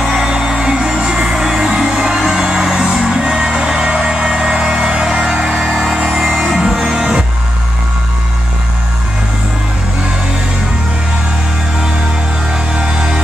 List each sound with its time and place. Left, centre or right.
0.0 s music: centre